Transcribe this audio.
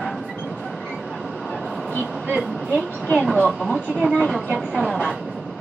切符、定期券をお持ちでないお客様は。